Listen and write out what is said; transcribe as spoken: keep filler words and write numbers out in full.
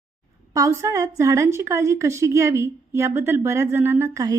पावसाळ्यात झाडांची काळजी कशी घ्यावी याबद्दल बऱ्याच जणांना काही.